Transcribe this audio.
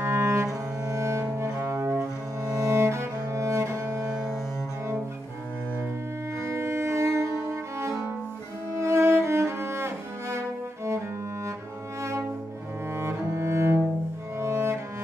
(no speech)